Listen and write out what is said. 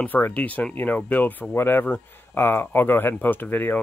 For a decent, you know, build for whatever, I'll go ahead and post a video.